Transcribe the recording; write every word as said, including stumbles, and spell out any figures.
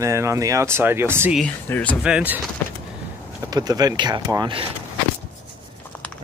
Then on the outside, you'll see there's a vent. I put the vent cap on.